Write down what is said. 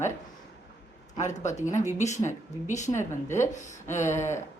அடுத்து பார்த்தீங்கன்னா விபீஷணர். விபீஷணர் வந்து